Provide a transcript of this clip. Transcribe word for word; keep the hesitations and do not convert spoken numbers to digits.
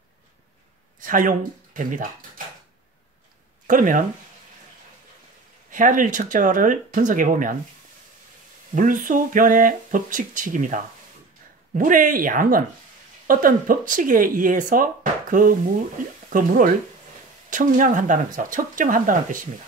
사용됩니다. 그러면 헤아릴 척자를 분석해 보면 물수변의 법칙칙입니다. 물의 양은 어떤 법칙에 의해서 그 물, 그 물을 측량한다는 것을 측정한다는 뜻입니다.